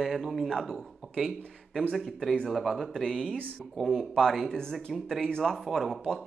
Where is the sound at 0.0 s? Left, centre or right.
Centre.